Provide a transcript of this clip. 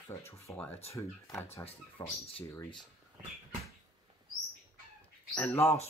Virtua Fighter 2, fantastic fighting series. And last